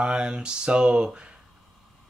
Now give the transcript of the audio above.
So.